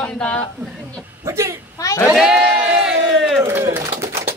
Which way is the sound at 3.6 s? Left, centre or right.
Right.